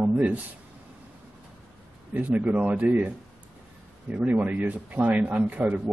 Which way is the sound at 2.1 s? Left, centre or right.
Right.